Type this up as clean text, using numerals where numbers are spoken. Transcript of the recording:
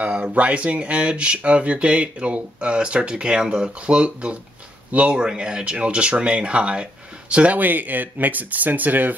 rising edge of your gate, it'll start to decay on the lowering edge, and it'll just remain high. So that way it makes it sensitive.